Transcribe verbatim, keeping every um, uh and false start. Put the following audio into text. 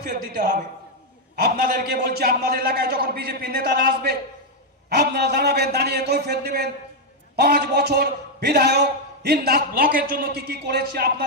দিতে হবে। আপনাদেরকে বলছি, আপনাদের এলাকায় যখন বিজেপি নেতারা আসবে, আপনারা দাঁড়াবেন, দাঁড়িয়ে কৈফিয়ত নেবেন, পাঁচ বছর বিধায়ক ইন্দাস ব্লকের জন্য কি কি করেছে আপনার।